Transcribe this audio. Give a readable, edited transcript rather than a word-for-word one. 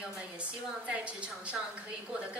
友们也希望在职场上可以过得更。